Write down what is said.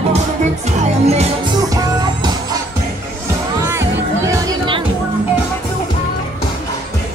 Retire, man, I'm too hot.